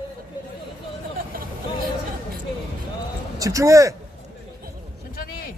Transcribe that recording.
집중해. 천천히.